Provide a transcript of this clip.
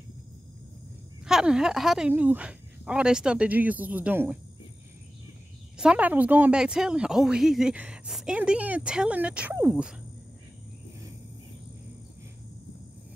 How they knew all that stuff that Jesus was doing? Somebody was going back telling, oh, he, and then telling the truth.